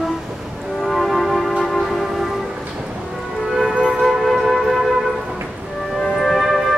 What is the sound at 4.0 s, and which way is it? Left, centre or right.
Music, centre.